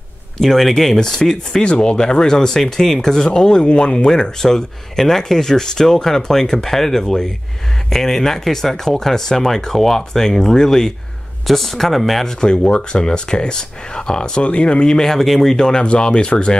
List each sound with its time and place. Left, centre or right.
0.4 s speech: centre
1.6 s speech: left
11.4 s speech: centre
12.3 s speech: left
15.8 s speech: left